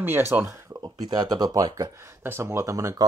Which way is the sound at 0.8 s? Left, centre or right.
Right.